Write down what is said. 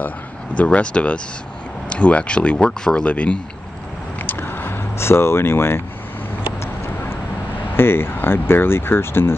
the rest of us who actually work for a living. So anyway, hey, I barely cursed in this.